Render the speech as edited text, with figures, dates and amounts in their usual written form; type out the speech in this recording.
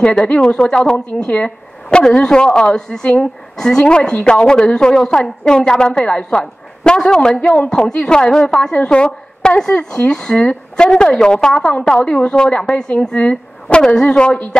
贴的，例如说交通津贴，或者是说时薪会提高，或者是说用加班费来算。那所以我们用统计出来会发现说，但是其实真的有发放到，例如说2倍薪资，或者是说以加。